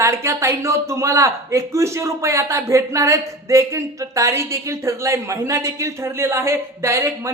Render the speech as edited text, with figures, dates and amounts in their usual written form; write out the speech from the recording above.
लाडक्या ताईंनो, तुम्हाला 2100 रुपये आता भेटणार आहेत. देखील तारीख देखील ठरलाय, महिना देखील ठरलेला आहे. डायरेक्ट.